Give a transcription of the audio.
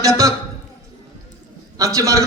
प्राध्यापक आमचे मार्ग.